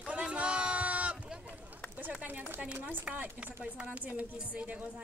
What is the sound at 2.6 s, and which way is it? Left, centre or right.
Speech, right.